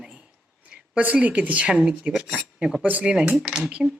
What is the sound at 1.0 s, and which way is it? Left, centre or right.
A woman's voice, right.